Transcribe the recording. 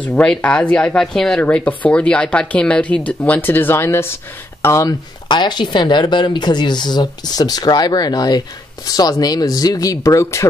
Right as the iPad came out, or right before the iPad came out, he went to design this. I actually found out about him because he was a subscriber, and I saw his name was Zugi Broke to